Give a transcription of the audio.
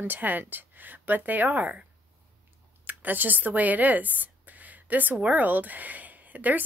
Intent, but they are. That's just the way it is. This world, there's